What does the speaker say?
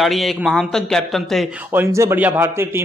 हैं, एक महानतम कैप्टन थे और इनसे बढ़िया भारतीय टीम।